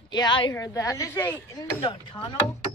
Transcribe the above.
Yeah, I heard that. Did you say in the tunnel?